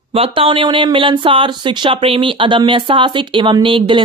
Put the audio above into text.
वक्ताओं ने उन्हें मिलनसार, शिक्षा प्रेमी, अदम्य साहसिक एवं नेक दिल।